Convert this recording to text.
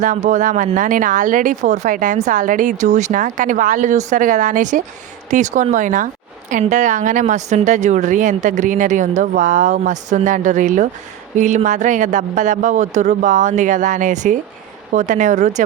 పోదామన్నా. నేను already 4-5 times already చూసిన, కానీ వాళ్ళు చూస్తారు కదా అనేసి తీసుకొని పోయినా. ఎంటర్ కాగానే మస్తు ఉంటుంది చూడ్రి, ఎంత గ్రీనరీ ఉందో, వావ్ మస్తు ఉంది అంటారు వీళ్ళు. వీళ్ళు మాత్రం ఇక దబ్బ దబ్బ పోతుర్రు, బాగుంది కదా అనేసి పోతూనే ఉర్రు.